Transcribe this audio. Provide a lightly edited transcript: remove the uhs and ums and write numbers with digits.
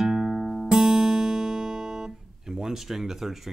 And one string, the third string,